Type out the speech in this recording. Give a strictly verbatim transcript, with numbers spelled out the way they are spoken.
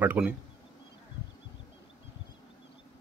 పట్టుకుని.